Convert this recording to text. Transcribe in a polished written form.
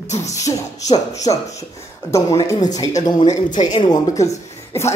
Shut up, shut up, shut up, shut up. I don't want to imitate. I don't want to imitate anyone because if I